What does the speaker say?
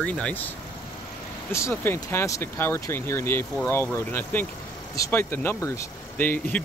Very nice. This is a fantastic powertrain here in the A4 Allroad, and I think despite the numbers, you'd